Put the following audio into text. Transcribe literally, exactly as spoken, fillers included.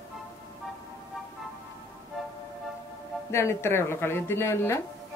ഇതാണ് ഇത്രയുള്ള കളർ. ഇതിനെല്ലാം.